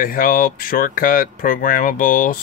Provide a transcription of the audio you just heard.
Help, shortcut, programmable.